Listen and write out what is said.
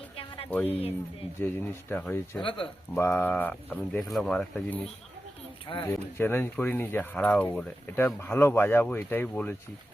ওই যে জিনিসটা হয়েছে, বা আমি দেখলাম আরেকটা জিনিস, যে চ্যালেঞ্জ করিনি যে হারাবো বলে, এটা ভালো বাজাবো এটাই বলেছি।